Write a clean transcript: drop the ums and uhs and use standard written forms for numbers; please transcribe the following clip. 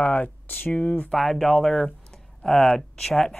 Two $5 chat.